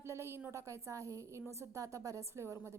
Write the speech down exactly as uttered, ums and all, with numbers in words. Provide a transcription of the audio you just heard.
आपल्याला इनो टाकायचा आहे. इनोसुद्धा आता बऱ्याच फ्लेवरमध्ये.